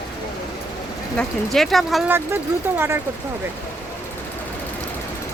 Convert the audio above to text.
দেখেন, যেটা ভাল লাগবে দ্রুত অর্ডার করতে হবে।